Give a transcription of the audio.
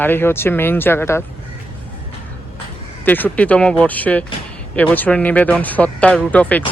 আর এই হচ্ছে মেইন জায়গাটা। 63তম বর্ষে এবছরের নিবেদন সত্তা রুট অফ।